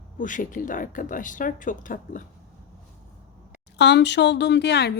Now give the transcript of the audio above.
Bu şekilde arkadaşlar, çok tatlı. Almış olduğum diğer bir